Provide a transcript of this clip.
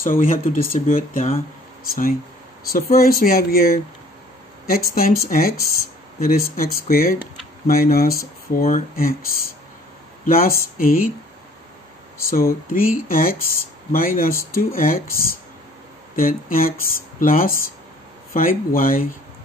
So we have to distribute the sign. So first we have here x times x, that is x squared minus 4x plus 8. So 3x minus 2x, then x plus 5y.